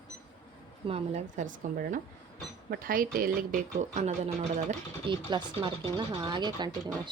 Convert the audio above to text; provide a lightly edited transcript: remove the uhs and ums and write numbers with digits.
ಮಾಮೂಲಾಗಿ ಸರಿಸ್ಕೊಂಬಿಡೋಣ. But height ಎಲ್ಲಿಗೆ ಬೇಕು ಅನ್ನೋದನ್ನು ನೋಡೋದಾದರೆ, ಈ ಪ್ಲಸ್ ಮಾರ್ಕಿಂಗ್ನ ಹಾಗೆ ಕಂಟಿನ್ಯೂ.